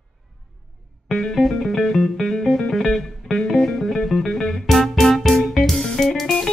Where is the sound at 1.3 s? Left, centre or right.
Centre.